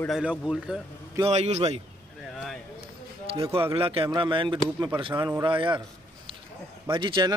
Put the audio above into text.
Dialogue भूलता है क्यों आयुष भाई? देखो अगला कैमरा मैन भी धूप में परेशान हो रहा है यार। भाई जी चैनल।